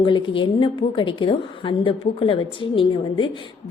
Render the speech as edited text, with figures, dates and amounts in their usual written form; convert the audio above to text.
உங்களுக்கு என்ன பூ கிடைக்குதோ அந்த பூக்களை வச்சு நீங்கள் வந்து